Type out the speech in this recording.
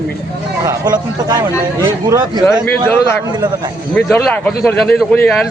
हा, बोला, तुमचं काय म्हणणं आहे? हे गुरं सर, मी दररोज दिलं तर काय? मी दररोज दाखवतो सर, त्यांना इथं कोणी यायला.